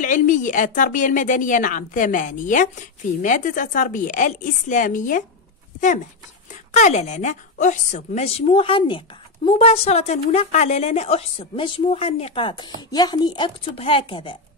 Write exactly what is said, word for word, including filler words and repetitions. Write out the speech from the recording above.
العلمية التربية المدنية نعم ثمانية، في مادة التربية الإسلامية ثمانية. قال لنا احسب مجموع النقاط. مباشرة هنا قال لنا احسب مجموع النقاط، يعني أكتب هكذا.